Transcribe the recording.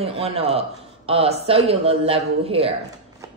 On a cellular level here.